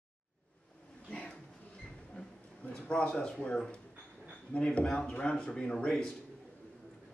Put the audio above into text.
It's a process where many of the mountains around us are being erased.